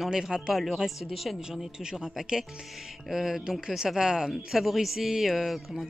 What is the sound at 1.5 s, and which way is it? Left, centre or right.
Speech, centre.